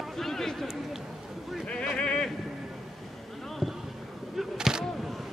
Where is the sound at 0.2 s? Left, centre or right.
Centre.